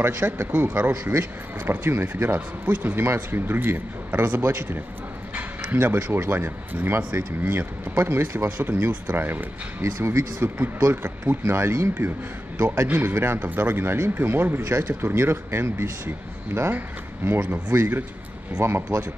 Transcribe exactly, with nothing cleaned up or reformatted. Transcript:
Омрачать такую хорошую вещь, как спортивная федерация. Пусть этим занимаются какие-нибудь другие разоблачители. У меня большого желания заниматься этим нету. Поэтому, если вас что-то не устраивает, если вы видите свой путь только как путь на Олимпию, то одним из вариантов дороги на Олимпию может быть участие в турнирах эн би си. Да, можно выиграть, вам оплатят.